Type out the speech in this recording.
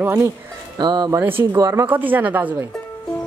अनि भनेपछि घरमा कतिजना दाजुभाइ?